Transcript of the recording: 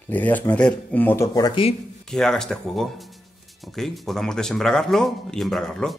La idea es meter un motor por aquí que haga este juego. ¿Ok? Podamos desembragarlo y embragarlo.